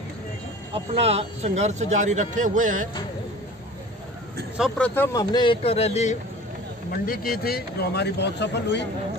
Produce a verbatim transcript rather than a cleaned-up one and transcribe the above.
अपना संघर्ष जारी रखे हुए हैं। सर्वप्रथम हमने एक रैली मंडी की थी जो हमारी बहुत सफल हुई।